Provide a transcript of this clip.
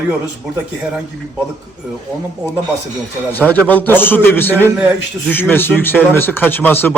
Arıyoruz. Buradaki herhangi bir balık, ondan bahsediyorum herhalde. Sadece balıkta su debisinin işte düşmesi, yükselmesi, kaçması.